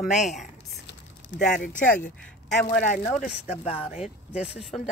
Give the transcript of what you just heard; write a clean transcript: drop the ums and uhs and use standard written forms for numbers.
Commands that it tell you. And what I noticed about it, this is from